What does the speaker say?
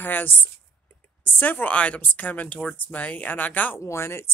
Has several items coming towards me, and I got one. It's